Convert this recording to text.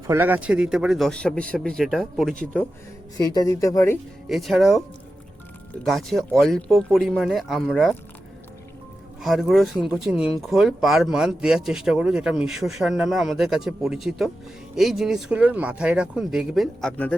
ফলা গাছে দিতে পারি 10-26-26 যেটা পরিচিত, সেইটা দিতে পারি। এছাড়াও গাছে অল্প পরিমাণে আমরা হাড়গুঁড়ো, শিংকুচি, নিমখোল পার মান্থ দেওয়ার চেষ্টা করবো, যেটা মিশ্র সার নামে আমাদের কাছে পরিচিত। এই জিনিসগুলোর মাথায় রাখুন, দেখবেন আপনাদের।